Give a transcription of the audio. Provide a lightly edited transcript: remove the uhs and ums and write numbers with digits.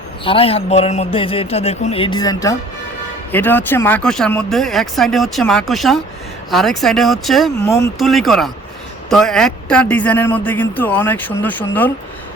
2.5 হাত বরের মধ্যে এই যে এটা দেখুন, এই ডিজাইনটা, এটা হচ্ছে মাকড়সার মধ্যে, এক সাইডে হচ্ছে মাকড়সা, আরেক সাইডে হচ্ছে মোম তুলি করা। তো একটা ডিজাইনের মধ্যে কিন্তু অনেক সুন্দর সুন্দর।